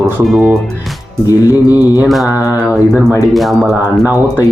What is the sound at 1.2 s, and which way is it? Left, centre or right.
Music, right.